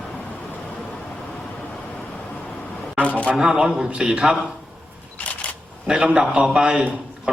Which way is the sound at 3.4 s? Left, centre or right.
Centre.